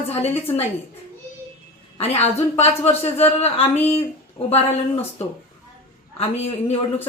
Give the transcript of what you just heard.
झालेलीच नाही आहेत. आणि अजून 5 वर्ष जर आम्ही उभा राहिलो नसतो, आम्ही निवडणूक.